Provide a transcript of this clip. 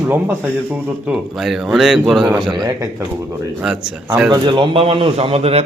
লম্বা সাইজের কবুতর তো। বাইরে অনেক বড় মাশাআল্লাহ। এক একটা কবুতর এই। আচ্ছা, আমরা যে লম্বা মানুষ, আমাদের।